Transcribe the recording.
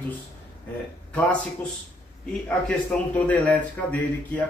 clássicos, e a questão toda elétrica dele, que é a